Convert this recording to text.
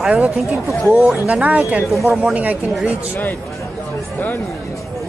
I was thinking to go in the night and tomorrow morning I can reach.